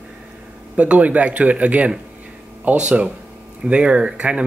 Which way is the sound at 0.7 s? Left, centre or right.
Right.